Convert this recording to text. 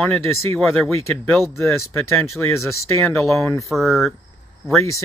Wanted to see whether we could build this potentially as a standalone for racing.